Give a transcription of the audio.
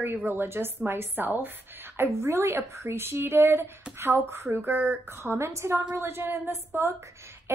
Religious myself, I really appreciated how Krueger commented on religion in this book.